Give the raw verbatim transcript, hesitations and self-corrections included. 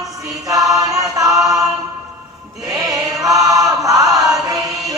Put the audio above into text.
विजानताम्। देवा।